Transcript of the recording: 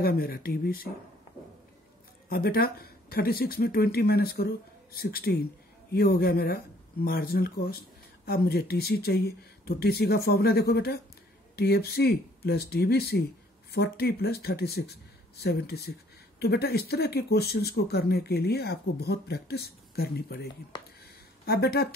मेरा TBC। अब बेटा 36 में 20 माइनस करो 16, ये हो गया मेरा मार्जिनल कॉस्ट। अब मुझे TC चाहिए, तो TC का फॉर्मूला देखो बेटा, TFC plus TBC 40 plus 36 76। तो बेटा इस तरह के क्वेश्चंस को करने के लिए आपको बहुत प्रैक्टिस करनी पड़ेगी। अब बेटा।